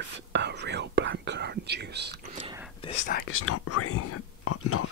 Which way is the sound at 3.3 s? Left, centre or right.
Left.